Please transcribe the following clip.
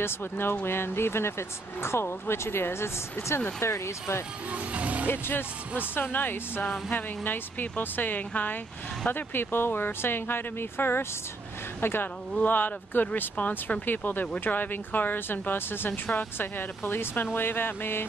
With no wind, even if it's cold, which it is. It's in the 30s, but it just was so nice having nice people saying hi. Other people were saying hi to me first. I got a lot of good response from people that were driving cars and buses and trucks. I had a policeman wave at me.